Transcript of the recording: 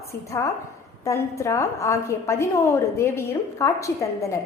சிதா, தந்த்ரா ஆகிய 11 தேவியரும் காட்சி தந்தனர்.